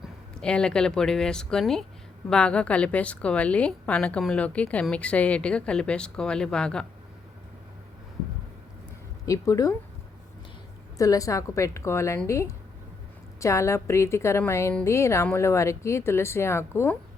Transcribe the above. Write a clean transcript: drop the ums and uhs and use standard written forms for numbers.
ఏలకల పొడి వేసుకొని బాగా కలిపేసుకోవాలి. పానకంలోకి మిక్స్ అయ్యేట్టుగా కలిపేసుకోవాలి బాగా. ఇప్పుడు తులసాకు పెట్టుకోవాలండి. చాలా ప్రీతికరమైంది రాముల వారికి తులసి ఆకు.